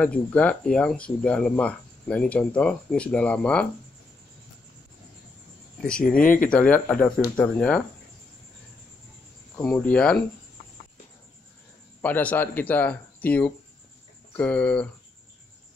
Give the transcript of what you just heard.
Juga yang sudah lemah. Nah, ini contoh, ini sudah lama. Di sini kita lihat ada filternya. Kemudian pada saat kita tiup ke